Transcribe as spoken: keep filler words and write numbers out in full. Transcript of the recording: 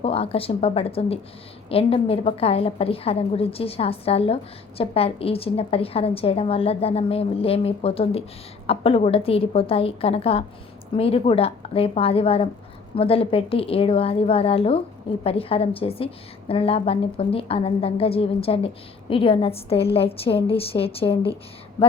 ఆకర్షింపబడుతుంది. ఎండు మిరపకాయల పరిహారం గురించి శాస్త్రాల్లో చెప్పారు. ఈ చిన్న పరిహారం చేయడం వల్ల ధనం లేమిపోతుంది, అప్పులు కూడా తీరిపోతాయి. కనుక మీరు కూడా రేపు ఆదివారం మొదలుపెట్టి ఏడు ఆదివారాలు ఈ పరిహారం చేసి ధనలాభాన్ని పొంది ఆనందంగా జీవించండి. వీడియో నచ్చితే లైక్ చేయండి, షేర్ చేయండి.